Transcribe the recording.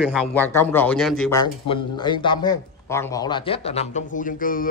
Hồng hoàn công rồi nha anh chị bạn, mình yên tâm ha. Toàn bộ là chết là nằm trong khu dân cư.